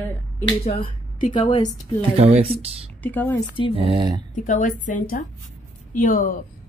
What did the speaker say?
Inaitwa Thika West Plaza. Thika West. Thika West hivyo. Eh. Thika West Center. Hiyo.